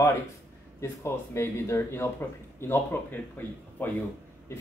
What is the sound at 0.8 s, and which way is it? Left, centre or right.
A man's voice, left.